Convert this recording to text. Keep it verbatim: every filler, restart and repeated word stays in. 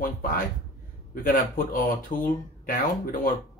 point five. We're gonna put our tool down. We don't want to